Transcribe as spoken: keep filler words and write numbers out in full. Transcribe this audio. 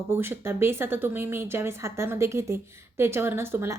बघू शकता बेस आता तुम्ही मी ज्यावेळेस हातामध्ये घेते त्याच्यावरूनच तुम्हाला.